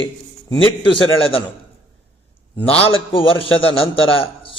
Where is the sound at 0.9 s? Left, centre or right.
Left.